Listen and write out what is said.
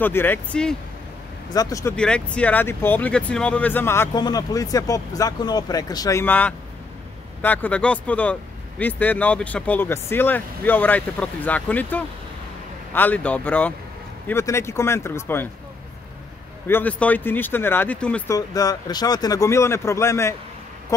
To direkciji, zato što direkcija radi po obligacionim obavezama, a komunalna policija po zakonu o prekršajima. Tako da, gospodo, vi ste jedna obična poluga sile, vi ovo radite protivzakonito, ali dobro. Imate neki komentar, gospodine? Vi ovde stojite i ništa ne radite, umesto da rešavate nagomilane probleme.